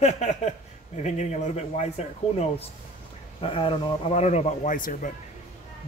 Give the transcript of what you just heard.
Maybe I'm getting a little bit wiser. Who knows? I don't know. I don't know about wiser, but.